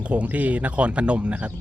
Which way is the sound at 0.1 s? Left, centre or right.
Right.